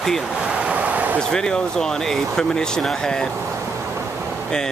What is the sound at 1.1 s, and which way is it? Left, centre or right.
Speech, centre.